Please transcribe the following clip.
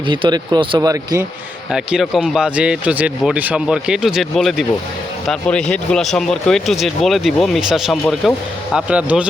ভিতরে ক্রসওভার কি, কীরকম বাজে, A to Z body সম্পর্কে A to Z বলে দিব। তারপরে হেডগুলো সম্পর্কেও A to Z বলে দিব, মিক্সার সম্পর্কেও। আপনারা ধৈর্য।